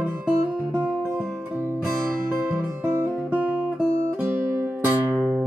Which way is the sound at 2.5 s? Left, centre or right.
Right.